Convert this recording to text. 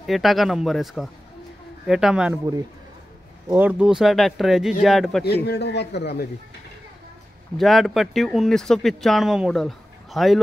एटा का नंबर है इसका, एटा मैनपुरी। और दूसरा ट्रैक्टर है जी जैड पट्टी। एक मिनट में बात कर रहा मैं भी। जैड पट्टी 1995 मॉडल, हाई।